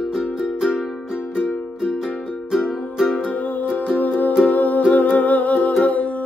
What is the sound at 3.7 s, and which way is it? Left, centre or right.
Music, left.